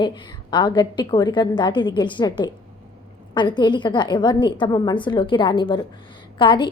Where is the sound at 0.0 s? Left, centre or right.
Centre.